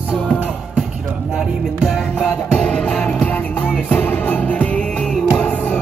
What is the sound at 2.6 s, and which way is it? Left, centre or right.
Music, centre.